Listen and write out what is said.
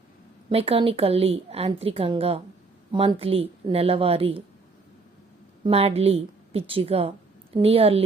Mechanically యాంత్రికంగా, monthly నెలవారీ, madly పిచ్చిగా, నియర్లీ.